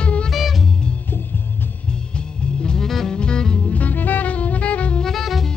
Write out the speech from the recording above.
(no speech)